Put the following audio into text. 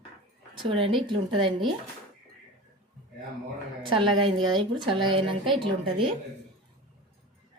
చూడండి, ఇట్లా ఉంటుందండి. చల్లగా అయింది కదా, ఇప్పుడు చల్లగా అయినాక ఇట్లా ఉంటుంది.